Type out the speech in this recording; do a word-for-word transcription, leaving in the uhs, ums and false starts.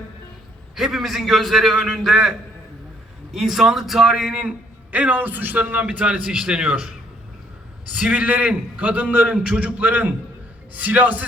Hepimizin gözleri önünde insanlık tarihinin en ağır suçlarından bir tanesi işleniyor. Sivillerin, kadınların, çocukların silahsız